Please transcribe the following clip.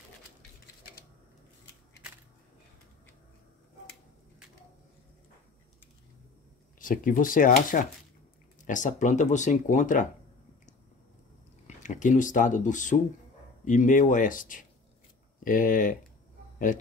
Isso aqui você acha, essa planta você encontra aqui no estado do Sul e meio Oeste. Ela é